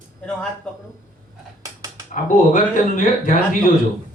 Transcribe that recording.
એનો હાથ પકડો. આ બહુ અગત્યનું છે, ધ્યાનથી જોજો.